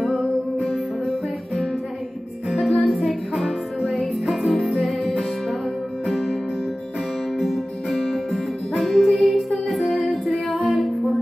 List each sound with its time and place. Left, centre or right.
0.6 s music: centre
2.5 s music: centre
4.5 s music: centre
7.4 s music: centre
9.9 s female singing: centre
10.5 s female singing: right